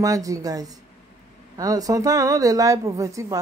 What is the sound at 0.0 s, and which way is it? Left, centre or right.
A woman's voice, centre.